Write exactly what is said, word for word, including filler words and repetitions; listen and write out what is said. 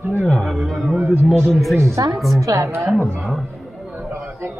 Yeah, all these modern things. That's clever. Come on now.